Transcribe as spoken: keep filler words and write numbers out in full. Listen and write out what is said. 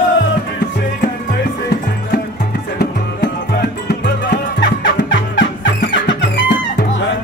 Bir şey gelmez elimden. Sen orada ben burada.